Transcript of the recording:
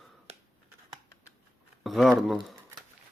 Гарно.